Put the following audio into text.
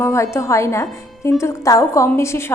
হয়তো হয় না, কিন্তু তাও কম বেশি।